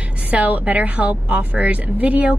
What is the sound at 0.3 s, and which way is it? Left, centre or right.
Speech, right.